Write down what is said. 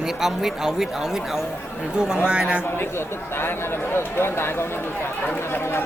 นี่ปั๊มวิทย์เอาวิทย์เอาวิทย์เอา สู้มากๆ นะ นี่คือตุ๊กตานะ แล้วก็ส่วนตายของนี่คือขาดทุนนะครับ